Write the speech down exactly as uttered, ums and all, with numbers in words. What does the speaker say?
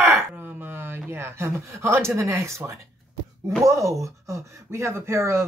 Um, uh, yeah. Um, on to the next one. Whoa! Uh, we have a pair of